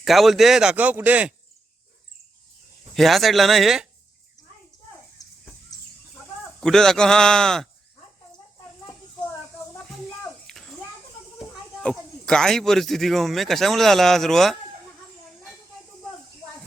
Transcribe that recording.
काय बोलते? दाखव कुठे. हे ह्या साईडला ना? हे कुठे दाखव. हा, अहो, काही परिस्थिती ग मम्मी, कशामुळे झाला हा सर्व?